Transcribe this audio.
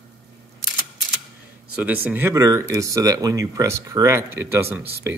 So this inhibitor is so that when you press correct, it doesn't space.